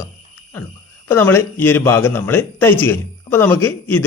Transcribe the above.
കണ്ടോ? അപ്പോൾ നമ്മൾ ഈ ഒരു ഭാഗം നമ്മൾ തയ്ച്ച് കഴിഞ്ഞു. അപ്പോൾ നമുക്ക് ഇത്